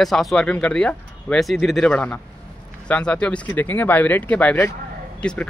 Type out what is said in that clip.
700 RPM कर दिया, वैसे ही धीरे धीरे बढ़ाना। किसान साथियों अब इसकी देखेंगे वाइब्रेट के वाइब्रेट किस प्रकार।